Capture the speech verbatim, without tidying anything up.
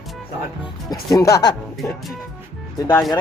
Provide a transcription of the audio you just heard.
Saan? Tindahan. Tindahan nga.